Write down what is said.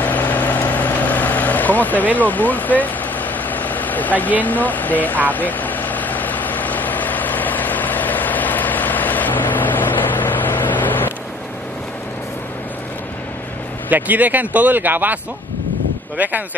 ¿Cómo se ve lo dulce? Está lleno de abejas. Y aquí dejan todo el gabazo, lo dejan.